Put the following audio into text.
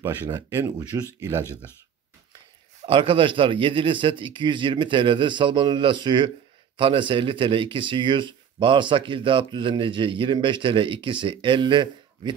Başına en ucuz ilacıdır. Arkadaşlar 7'li set 220 TL'dir. Salmonella suyu tanesi 50 TL, ikisi 100. Bağırsak iltihap düzenleyici 25 TL, ikisi 50.